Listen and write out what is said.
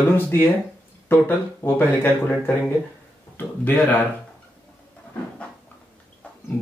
Balloons दिए total, वो पहले कैलकुलेट करेंगे। तो there are